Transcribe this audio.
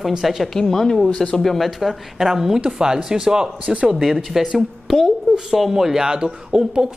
iPhone 7 aqui, mano, o sensor biométrico era muito falho. Se o seu dedo tivesse um pouco só molhado ou um pouco